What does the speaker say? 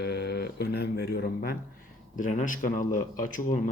önem veriyorum ben. Drenaj kanalı açık olmayan.